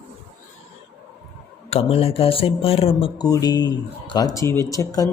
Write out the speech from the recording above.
கமலஹாசன் பரமக்குடி காட்சி வச்ச.